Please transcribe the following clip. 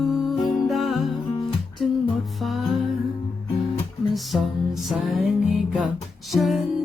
วงดาว ทั้งหมดฟ้า มาส่องแสงให้กับฉัน